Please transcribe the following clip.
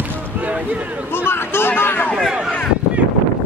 Toma, toma!